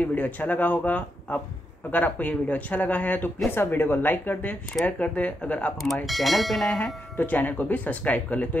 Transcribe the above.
Video अच्छा लगा होगा। अगर आपको ये वीडियो अच्छा लगा है तो प्लीज़ आप वीडियो को लाइक कर दें, शेयर कर दें। अगर आप हमारे चैनल पे नए हैं तो चैनल को भी सब्सक्राइब कर लें। तो।